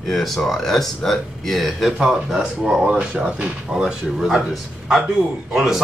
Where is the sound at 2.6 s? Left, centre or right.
Centre.